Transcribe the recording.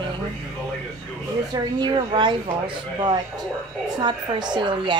These are new arrivals, but it's not for sale yet.